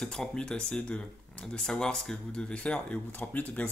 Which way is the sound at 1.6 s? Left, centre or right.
Centre.